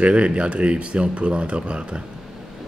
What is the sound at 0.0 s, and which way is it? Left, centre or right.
Speech, right.